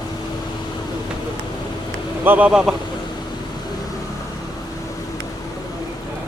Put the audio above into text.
ബാ ബാ ബാ ബാ.